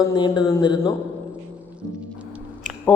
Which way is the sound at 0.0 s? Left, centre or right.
Centre.